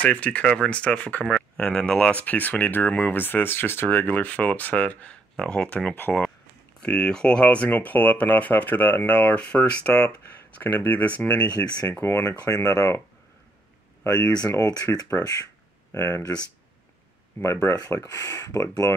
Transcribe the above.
Safety cover and stuff will come right. And then the last piece we need to remove is this, just a regular Phillips head. That whole thing will pull out. The whole housing will pull up and off after that. And now our first stop is going to be this mini heatsink. We want to clean that out. I use an old toothbrush and just my breath, like blowing.